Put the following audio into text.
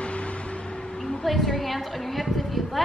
You can place your hands on your hips if you'd like.